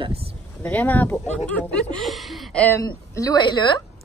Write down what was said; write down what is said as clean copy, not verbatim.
Vraiment pas. On va vous montrer ça. Lou est là.